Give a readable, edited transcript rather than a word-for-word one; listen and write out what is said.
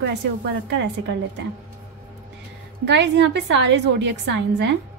को ऐसे ऊपर रखकर ऐसे कर लेते हैं। गाइज यहाँ पे सारे ज़ोडिएक साइंस हैं।